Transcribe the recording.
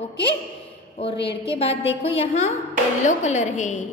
Okay, और red के बाद देखो यहाँ येलो कलर है।